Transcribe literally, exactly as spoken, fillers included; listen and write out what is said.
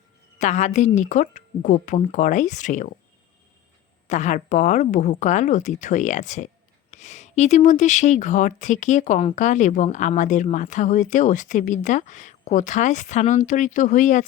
তাহাদের নিকট গোপন করাই শ্রেয়। তাহার পর বহুকাল অতীত হইয়াছে। ইতিমধ্যে সেই ঘর থেকে কঙ্কাল এবং আমাদের মাথা হইতে অস্থিবিদ্যা কোথায় স্থানান্তরিত হইয়াছে।